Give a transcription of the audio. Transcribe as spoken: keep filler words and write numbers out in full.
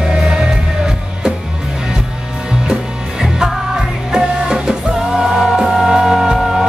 I am.